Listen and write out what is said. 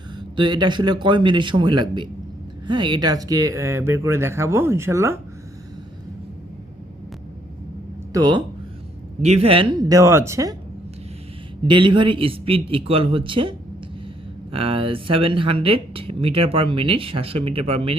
তো এটা আসলে কয় মিনিট সময় লাগবে, হ্যাঁ, এটা আজকে বের করে দেখাবো ইনশাল্লাহ। তো গিভেন দেওয়া আছে delivery speed equal হচ্ছে 700 metre per minute, 700 metre per minute.